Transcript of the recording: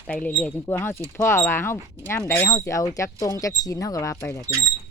ไปเรื่อยๆจนกว่าเฮาสิพอว่าเฮายามใดเฮาสิเอาจักตรงจักชิ้นเฮาก็ว่าไปแหละพี่น้อง